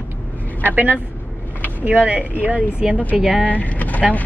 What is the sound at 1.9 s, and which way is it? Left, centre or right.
Speech, right.